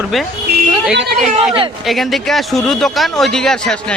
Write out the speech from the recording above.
করবে। এখান থেকে শুরু দোকান, ওইদিকে আর শেষ নাই।